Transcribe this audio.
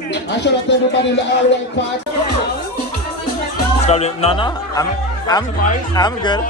I shout out to everybody in the all white party. Sorry, no, I'm good.